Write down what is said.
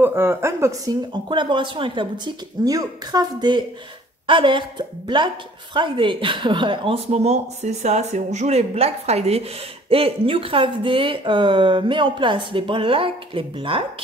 Unboxing en collaboration avec la boutique New Craft Day. Alerte Black Friday. Ouais, en ce moment, c'est ça, c'est on joue les Black Friday et New Craft Day met en place les Black.